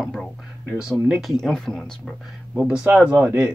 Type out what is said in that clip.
Bro. There's some Nicki influence, bro. But besides all that,